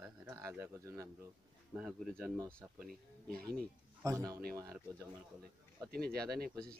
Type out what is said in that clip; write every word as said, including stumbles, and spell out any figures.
र आजको जुन हाम्रो महागुरु जन्मोत्सव पनि यहीँ नै मनाउने उहाँहरूको जमर्कोले अति नै ज्यादा नै खुसी।